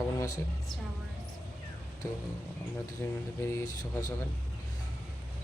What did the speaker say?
শ্রাবণ মাসে। তো আমরা দুজন মিলে বেরিয়ে গেছি সকাল সকাল।